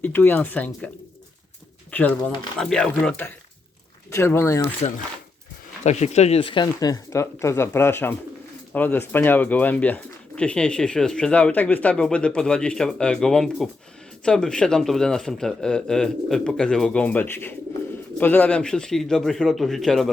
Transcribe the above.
I tu Jansenkę. Czerwoną na białych lotach. Czerwona Jansena. Także ktoś jest chętny, to zapraszam. Naprawdę wspaniałe gołębie. Wcześniejsze się sprzedały. Tak wystawiał będę po 20 gołąbków. Co by sprzedam, to będę następne pokazywał gołąbeczki. Pozdrawiam wszystkich, dobrych lotów, życzę.